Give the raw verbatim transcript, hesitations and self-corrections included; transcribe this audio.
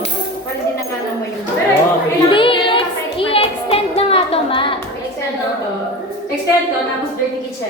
Parang hindi na nga naman yung Hindi, i- i-extend na nga to, ma. Extend to. Extend to, tapos dirty kitchen.